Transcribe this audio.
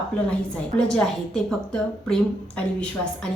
आपलं नाहीच आहे. आपलं जे आहे ते फक्त प्रेम आणि विश्वास आणि.